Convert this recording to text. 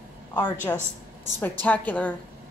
are just spectacular.